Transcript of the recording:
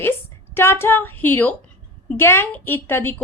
Tata, Hero, gang ইত্যাদি।